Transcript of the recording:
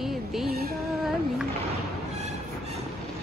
Diwali.